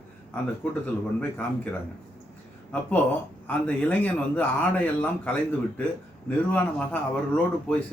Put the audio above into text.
அந்த கூட்டத்தில் கொண்டு போய் காமிக்கிறாங்க. அப்போது அந்த இளைஞன் வந்து ஆடையெல்லாம் கலைந்து விட்டு நிர்வாணமாக அவர்களோடு போய்.